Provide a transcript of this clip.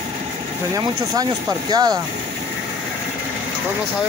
Tenía muchos años parqueada. Entonces no sabemos.